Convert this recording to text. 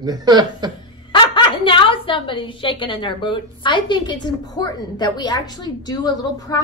Now somebody's shaking in their boots. I think it's important that we actually do a little